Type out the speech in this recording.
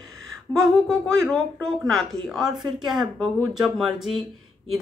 बहू को कोई रोक टोक ना थी। और फिर क्या है, बहू जब मर्जी।